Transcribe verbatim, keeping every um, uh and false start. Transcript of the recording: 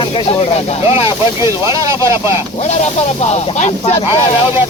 दोन पंचवीस वडा रपा रपा. वडा रपा रपा. पंच्याहत्तर. हा, जाऊ द्या.